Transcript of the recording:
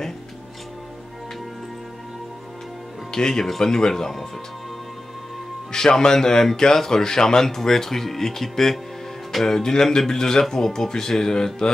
Ok, il n'y avait pas de nouvelles armes en fait. Sherman M4, le Sherman pouvait être équipé d'une lame de bulldozer pour propulser.